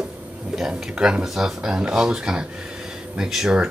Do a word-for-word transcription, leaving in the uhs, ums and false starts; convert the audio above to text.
Again, keep grounding myself and always kind of make sure.